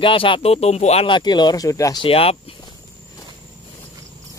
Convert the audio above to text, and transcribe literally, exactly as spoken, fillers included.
Tinggal satu tumpukan lagi lur, sudah siap.